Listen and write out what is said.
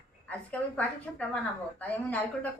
আজকে আমি পাটিসাপটা বানাবো, তাই আমি নারকেলটা।